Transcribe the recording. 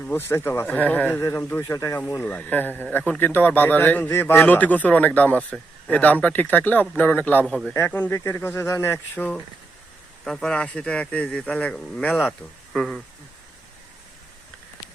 বুঝতেই তো পারছেন, কপি যেরকম 200 টাকা মন লাগে। হ্যাঁ হ্যাঁ হ্যাঁ। এখন কিন্তু আবার বাজারে এখন যে বাজার। এই লতি কচুর অনেক দাম আছে, এই দামটা ঠিক থাকলে আপনার অনেক লাভ হবে। এখন বিক্রি করছে ধরেন 100, তারপরে 80 টাকা কেজি, তাহলে মেলা তো। হুম হুম।